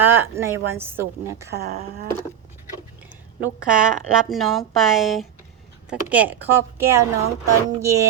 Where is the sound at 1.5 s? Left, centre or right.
Right.